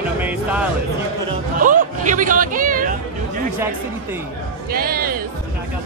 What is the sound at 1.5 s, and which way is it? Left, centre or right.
Speech, right.